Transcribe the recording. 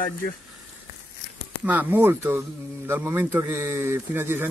Ma molto, dal momento che fino a 10 anni